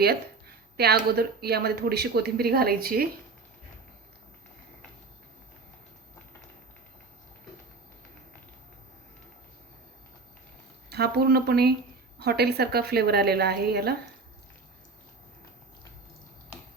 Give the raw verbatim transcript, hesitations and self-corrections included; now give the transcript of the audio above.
त्या अगोदर यामध्ये थोडीशी कोथिंबीर घालायची. हा पूर्णपणे हॉटेलसारखा फ्लेवर आलेला आहे याला.